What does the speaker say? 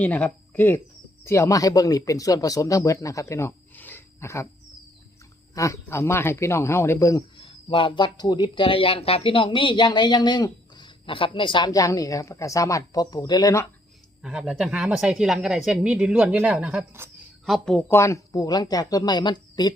นี่นะครับ คือที่เอามาให้เบิ่งนี่เป็นส่วนผสมทั้งเบิดนะครับพี่น้อง นะครับ อ่ะเอามาให้พี่น้องเฮาได้เบิ่งว่าวัตถุดิบแต่ละอย่างถ้าพี่น้องมีอย่างใดอย่างหนึ่ง นะครับ ในสามอย่างนี่ครับก็สามารถเพาะปลูกได้เลยเนาะ นะครับแล้วจะหามาใส่ที่หลังก็ได้เช่นมีดินร่วนอยู่แล้วนะครับ เฮาปลูกก่อนปลูกหลังจากต้นไม้มันติด